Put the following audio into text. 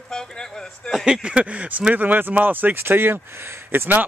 Poking it with a stick. Smith & Wesson Model 610. It's not.